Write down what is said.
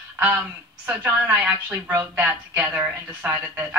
So John and I actually wrote that together and decided that.